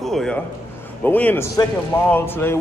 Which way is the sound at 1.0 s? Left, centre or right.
Centre.